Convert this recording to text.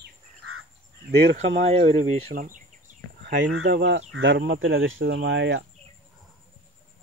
ദീർഘമായ ഒരു വീക്ഷണം ഹൈന്ദവ ധർമ്മത്തിലധിഷ്ഠിതമായ.